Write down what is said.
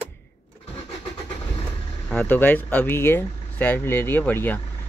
हाँ तो गाइस अभी ये सेल्फ ले रही है बढ़िया।